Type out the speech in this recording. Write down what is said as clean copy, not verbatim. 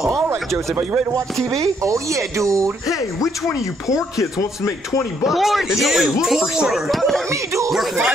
All right, Joseph, are you ready to watch TV? Oh, yeah, dude. Hey, which one of you poor kids wants to make 20 bucks and help me look for something? Poor me, dude. We're